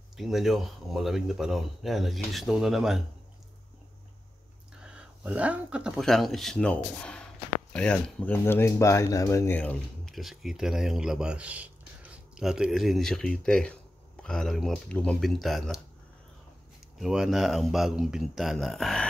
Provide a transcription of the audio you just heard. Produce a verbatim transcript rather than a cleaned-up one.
Tingnan nyo ang malamig na panahon. Ayan, nag-snow na naman. Walang katapusang snow. Ayan, maganda na yung bahay namin ngayon. Kasi kita na yung labas. Dati kasi hindi siya kita eh. Kaharang yung mga lumang bintana. Gawa na ang bagong bintana.